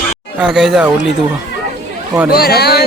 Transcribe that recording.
હા, કઈ જા લીધું. કોને?